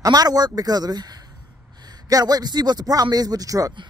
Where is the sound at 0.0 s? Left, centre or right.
Right.